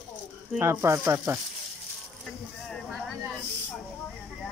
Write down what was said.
ไปไปไป